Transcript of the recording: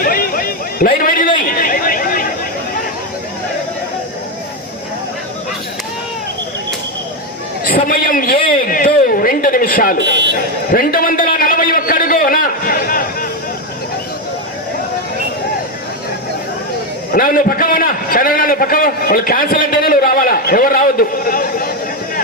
Line బయటికి పోయి. సమయం 1 2 నిమిషాలు. 241 అడుగు. అన్నా నువ్వు పక్కవనా చంద్రన్న, నువ్వు పక్కవ. వాళ్ళు క్యాన్సిల్ అంటేనే నువ్వు రావాలా, ఎవరు రావద్దు.